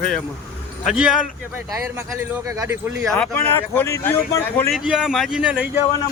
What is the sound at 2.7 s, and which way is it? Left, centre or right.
A man's voice, centre.